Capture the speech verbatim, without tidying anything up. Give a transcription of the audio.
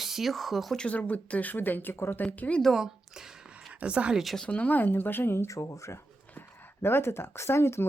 Всіх хочу зробити швиденьке, коротеньке відео. Взагалі часу немає, ні бажання, нічого вже. Давайте так, саміт.